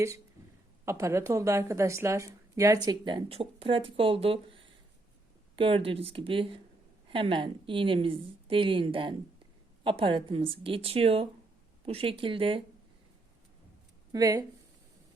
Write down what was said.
Bir aparat oldu arkadaşlar. Gerçekten çok pratik oldu. Gördüğünüz gibi hemen iğnemiz deliğinden aparatımız geçiyor. Bu şekilde ve